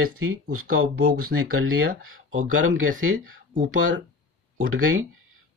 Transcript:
थी उसका उपभोग उसने कर लिया और गर्म गैसें ऊपर उठ गई।